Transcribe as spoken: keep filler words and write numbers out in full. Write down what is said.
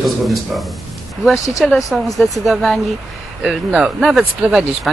To zgodnie z prawem. Właściciele są zdecydowani, no, nawet sprowadzić.